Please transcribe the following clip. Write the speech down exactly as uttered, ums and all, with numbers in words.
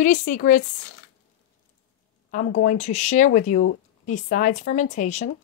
Beauty secrets I'm going to share with you besides fermentation.